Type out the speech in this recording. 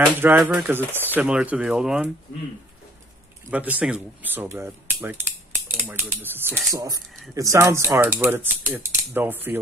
Driver because it's similar to the old one. But this thing is so bad. Like, oh my goodness, it's so soft. It sounds hard, but it don't feel.